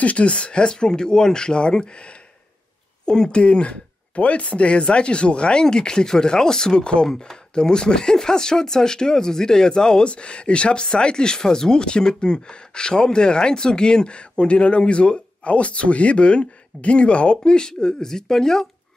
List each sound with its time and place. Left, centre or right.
0.0 s speech: left; by 18.7 s centre